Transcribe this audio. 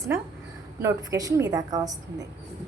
Notification మీ దాకా వస్తుంది.